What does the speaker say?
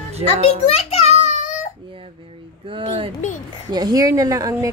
A big letter. Yeah, very good. Big. Yeah, here na lang ang next.